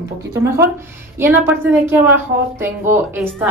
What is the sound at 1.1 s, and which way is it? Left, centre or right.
A woman's voice, centre.